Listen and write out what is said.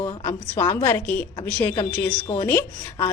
స్వామివారికి అభిషేకం చేసుకొని ఆ